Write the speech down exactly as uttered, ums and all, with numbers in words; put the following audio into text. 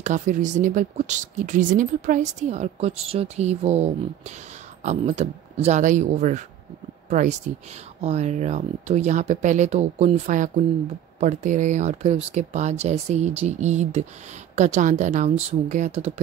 काफ़ी रीज़नेबल, कुछ reasonable price थी और कुछ जो थी वो आ, मतलब ज़्यादा ही ओवर प्राइस थी। और तो यहाँ पे पहले तो कुन फ़या कुन पढ़ते रहे और फिर उसके बाद जैसे ही जी ईद का चांद अनाउंस हो गया तो, तो फिर।